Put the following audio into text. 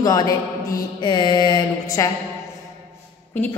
Gode di luce. Quindi.